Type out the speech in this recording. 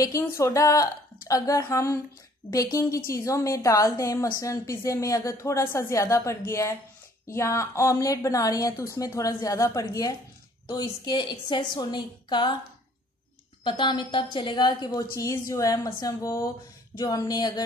Baking soda अगर हम baking की चीज़ों में डाल दें, मसलन पिज़्ज़े में अगर थोड़ा सा ज़्यादा पड़ गया है या ऑमलेट बना रहे हैं तो उसमें थोड़ा ज़्यादा पड़ गया है, तो इसके एक्सेस होने का पता हमें तब चलेगा कि वो चीज़ जो है, मसलन वो जो हमने अगर।